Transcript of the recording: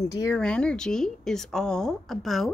Deer energy is all about